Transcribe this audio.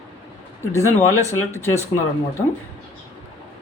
ఈ డిజైన్ వాళ్ళే సెలెక్ట్ చేసుకున్నారనమాట.